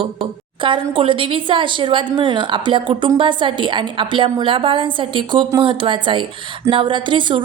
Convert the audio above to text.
कारण कुलदेवीचा आशीर्वाद मिळणं आपल्या कुटुंबासाठी आणि आपल्या मुलाबाळांसाठी खूप महत्त्वाचं आहे. नवरात्री सुरू.